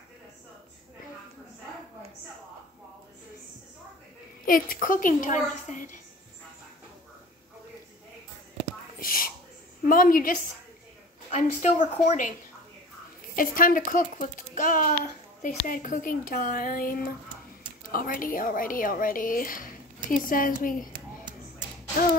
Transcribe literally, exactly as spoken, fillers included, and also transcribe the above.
It's cooking time, she said. Shh. Mom, you just... I'm still recording. It's time to cook. Let's go. They said cooking time. Already, already, already. She says we... Oh.